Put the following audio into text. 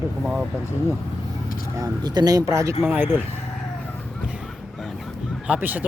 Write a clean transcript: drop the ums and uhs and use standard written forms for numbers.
Kung mapapansin nyo. Ayan. Ito na yung project, mga idol. Ayan. Happy Saturday.